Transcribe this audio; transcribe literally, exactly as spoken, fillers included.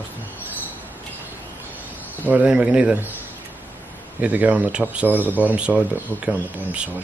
Right, then we can either either go on the top side or the bottom side, but we'll go on the bottom side.